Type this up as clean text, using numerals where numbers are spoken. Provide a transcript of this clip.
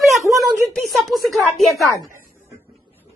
Like 100 piece of pussyclaat bacon.